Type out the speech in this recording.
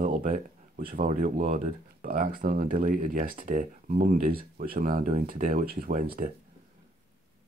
Little bit, which I've already uploaded, but I accidentally deleted yesterday, Mondays, which I'm now doing today, which is Wednesday.